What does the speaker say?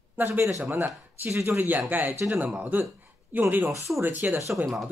那是为了什么呢？其实就是掩盖真正的矛盾，用这种竖着切的社会矛盾。